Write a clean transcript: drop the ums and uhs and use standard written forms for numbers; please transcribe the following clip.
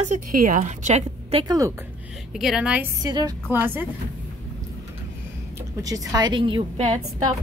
Here, take a look. You get a nice cedar closet, which is hiding your bad stuff.